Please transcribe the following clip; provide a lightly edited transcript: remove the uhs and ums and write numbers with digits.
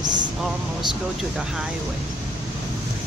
Almost go to the highway.